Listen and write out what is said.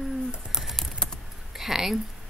Okay.